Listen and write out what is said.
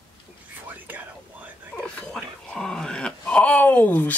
40 got a 1. I got 41. Oh,